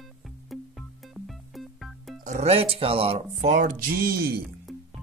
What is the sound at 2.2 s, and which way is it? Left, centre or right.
Speech, right.